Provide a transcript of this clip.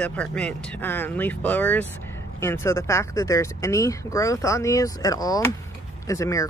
The apartment leaf blowers, and so the fact that there's any growth on these at all is a miracle.